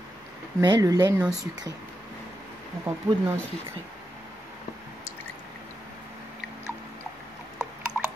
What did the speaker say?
Mais le lait non sucré. Donc en poudre non sucrée.